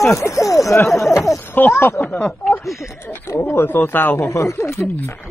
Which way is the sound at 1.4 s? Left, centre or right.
Left.